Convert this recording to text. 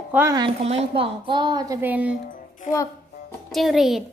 ก็อาหารของแมงป่องก็จะเป็นพวก จิ้งหรีด